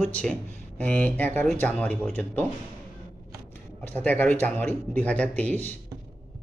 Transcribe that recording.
হচ্ছে 11ই জানুয়ারি পর্যন্ত, অর্থাৎ 11ই জানুয়ারি 2023।